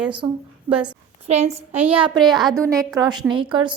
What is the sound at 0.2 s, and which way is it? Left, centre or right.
Speech, centre.